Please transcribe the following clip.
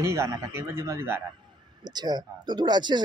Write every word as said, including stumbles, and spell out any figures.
यही गाना था केवल जो मैं भी गा रहा था। अच्छा, तो थोड़ा अच्छे से।